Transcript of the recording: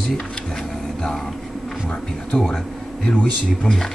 Da un rapinatore e lui si ripromette.